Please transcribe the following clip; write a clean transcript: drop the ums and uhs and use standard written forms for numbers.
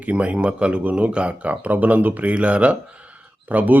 మహిమ కలుగును గాక. ప్రభునందు ప్రియులారా, ప్రభు.